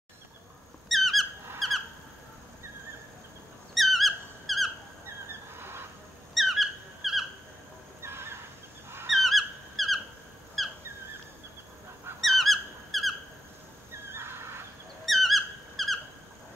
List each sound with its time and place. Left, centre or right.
0.8 s squeak: centre
3.7 s squeak: centre
5.5 s squeal: right
6.3 s squeak: centre
8.0 s a sound: right
9.1 s a sound: centre
12.2 s squeak: centre
14.1 s neigh: right
15.0 s squeak: centre